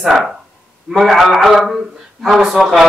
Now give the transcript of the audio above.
Saar magaca lacala dhan haba soo qaado.